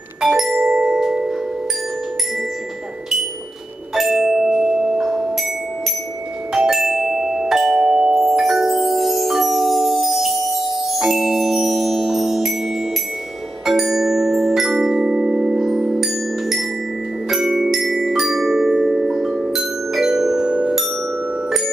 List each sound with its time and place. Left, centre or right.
0.2 s music: centre
3.9 s music: centre
4.7 s marimba: centre
6.7 s marimba: centre
7.7 s chime: right
8.1 s mallet percussion: centre
13.7 s marimba: centre
17.3 s glockenspiel: centre
17.9 s marimba: centre
20.4 s marimba: right